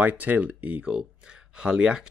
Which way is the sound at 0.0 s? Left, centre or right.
Right.